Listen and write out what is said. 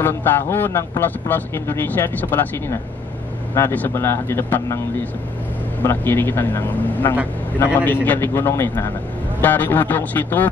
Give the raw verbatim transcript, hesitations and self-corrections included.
Belum tahu nang plus-plus Indonesia di sebelah sini nah. Nah, di sebelah di depan nang di sebelah kiri kita nih nang nang nang meminggir di gunung nih. Nah, nah. Dari ujung situ.